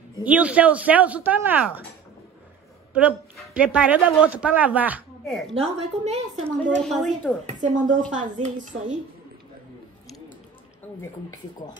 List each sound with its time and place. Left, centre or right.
0.2 s speech: centre
2.9 s a woman's voice: centre
5.5 s a woman's voice: right
7.0 s a woman's voice: centre
7.4 s a woman's voice: right